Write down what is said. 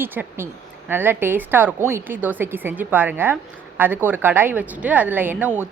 சட்னி நல்லா டேஸ்ட்டாக இருக்கும். இட்லி தோசைக்கு செஞ்சு பாருங்கள். அதுக்கு ஒரு கடாய் வச்சுட்டு அதில் எண்ணெய் ஊற்றி.